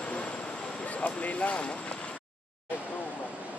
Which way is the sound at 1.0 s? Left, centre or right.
Left.